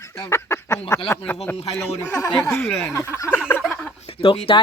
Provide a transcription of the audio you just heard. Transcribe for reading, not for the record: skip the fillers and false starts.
แต่วงบักกะล็อกเลยวงไฮโลเนี่ยแตกฮือเลยนี่ ตกใจ